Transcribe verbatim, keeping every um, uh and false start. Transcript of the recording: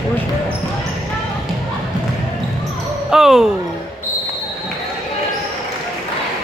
Oh.